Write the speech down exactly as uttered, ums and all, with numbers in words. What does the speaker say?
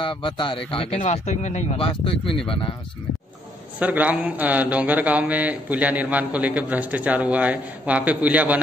बता रहे, लेकिन वास्तविक में नहीं बना। वास्तविक में नहीं बना उसमें। सर, ग्राम डोंगरगांव में पुलिया निर्माण को लेकर भ्रष्टाचार हुआ है, वहाँ पे पुलिया बना।